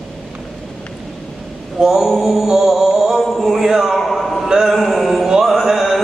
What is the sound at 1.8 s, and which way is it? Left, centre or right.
Mantra, centre.